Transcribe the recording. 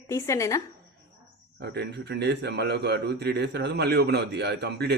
తీస్తానేనా? 10-15 days, మళ్ళీ ఒక 2-3 days తర్వాత మళ్ళీ ఓపెన్ అవుద్ది. అది కంప్లీట్.